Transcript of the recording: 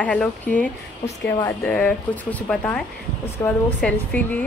Hello किए, उसके बाद कुछ कुछ बताएं, उसके बाद वो सेल्फी लिए।